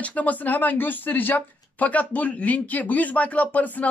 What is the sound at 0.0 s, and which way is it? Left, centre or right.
Speech, left.